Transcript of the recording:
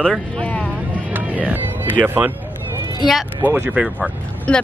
Other? Yeah. Yeah. Did you have fun? Yep. What was your favorite part? The